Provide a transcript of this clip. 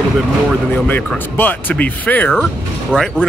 Little bit more than the Omega Crux. But to be fair, right, we're gonna